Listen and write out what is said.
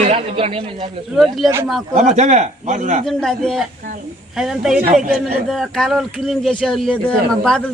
Road లేదు మాకు, ఇది ఉండదు, అదంతా ఎత్తేకేమి లేదు, కాలువలు క్లీన్ చేసేవాళ్ళు లేదు, మా బాధలు.